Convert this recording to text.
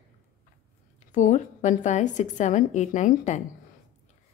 4 1 5 6 7 8 9 10.